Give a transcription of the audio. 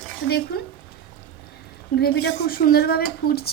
তো দেখুন গ্রেভিটা খুব সুন্দরভাবে ফুটছে।